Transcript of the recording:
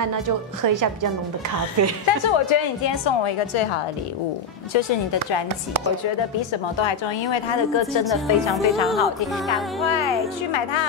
那就喝一下比较浓的咖啡。但是我觉得你今天送我一个最好的礼物，就是你的专辑。我觉得比什么都还重要，因为他的歌真的非常非常好听，赶快去买他。